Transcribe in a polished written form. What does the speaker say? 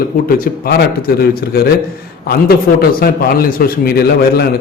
கூட்டு வச்சு பாராட்டு தெரிவிச்சிருக்காரு. அந்த ஃபோட்டோஸ் தான் இப்போ ஆன்லைன் சோஷியல் மீடியாவில் வைரலாக.